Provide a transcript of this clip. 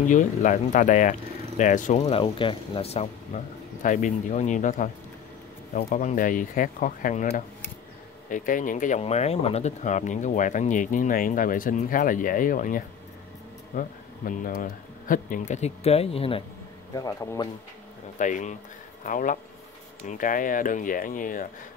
Dưới là chúng ta đè đè xuống là ok, là xong. Đó, thay pin chỉ có nhiêu đó thôi, đâu có vấn đề gì khác khó khăn nữa đâu. Thì những cái dòng máy mà nó tích hợp những cái quạt tản nhiệt như thế này, chúng ta vệ sinh khá là dễ các bạn nha. Đó, mình thích những cái thiết kế như thế này rất là thông minh, tiện tháo lắp những cái đơn giản như là.